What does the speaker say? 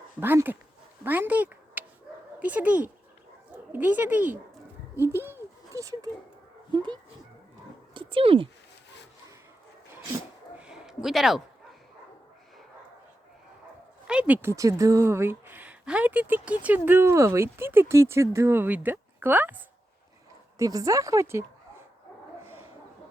Бантик, Бантик, ти сюди. Іди сюди. Іди, іди сюди. Іди. Кицюня. Будь здоров. Ай, такий чудовий. Ай, ти такий чудовий. Ти такий чудовий, да? Клас? Ти в захваті?